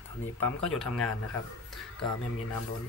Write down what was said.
ตอนนี้ปั๊มก็หยุดทำงานนะครับ ก็ไม่มีน้ำล้น